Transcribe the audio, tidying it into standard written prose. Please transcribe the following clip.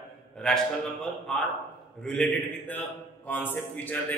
Rational number are related with the concept which are there.